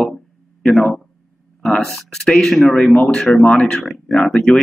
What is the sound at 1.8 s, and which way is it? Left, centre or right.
Speech, centre.